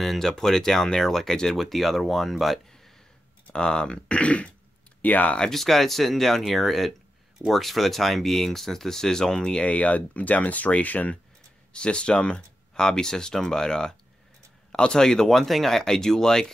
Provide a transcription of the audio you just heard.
And put it down there like I did with the other one, but yeah, I've just got it sitting down here. It works for the time being since this is only a demonstration system, hobby system, but I'll tell you the one thing I do like.